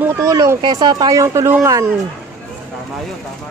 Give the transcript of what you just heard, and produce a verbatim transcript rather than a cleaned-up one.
Tumutulong kaysa tayong tulungan. Tama yun, tama.